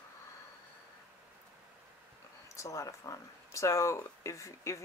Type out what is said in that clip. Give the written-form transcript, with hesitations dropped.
It's a lot of fun. So if